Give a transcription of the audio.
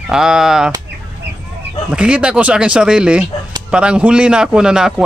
Nakikita ko sa aking sarili, parang huli na ako na.